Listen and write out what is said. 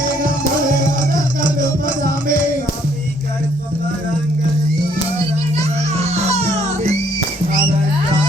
Karuppasamy.